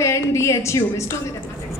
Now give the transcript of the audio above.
ಎಷ್ಟೊಂದಿದೆ.